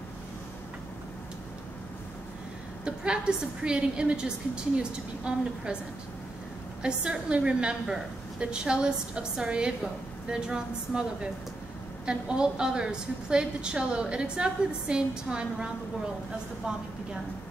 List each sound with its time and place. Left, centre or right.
2.8 s a woman's voice: centre
6.8 s a woman's voice: centre